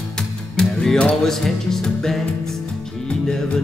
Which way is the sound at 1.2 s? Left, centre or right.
Centre.